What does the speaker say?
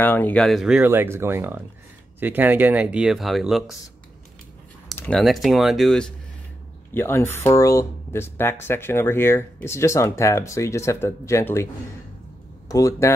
You got his rear legs going on. So you kind of get an idea of how he looks. Now, next thing you want to do is you unfurl this back section over here. It's just on tabs, so you just have to gently pull it down.